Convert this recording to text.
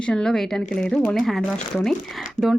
మిషన్లో వేయటానికి లేదు, ఓన్లీ హ్యాండ్ వాష్తోని. డోంట్.